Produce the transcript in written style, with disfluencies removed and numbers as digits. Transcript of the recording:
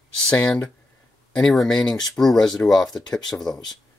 Sand any remaining sprue residue off the tips of those.